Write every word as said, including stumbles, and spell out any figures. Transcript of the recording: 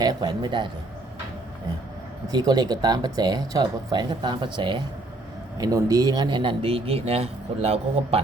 แขวนไม่ได้เลย นะบางทีก็เล่นก็ตามกระแสชอบก็แขวนก็ตามกระแส ไอ้นนดีอย่างนั้นไอ้นั่นดีอย่างนี้นะคนเราเขาก็ปั่น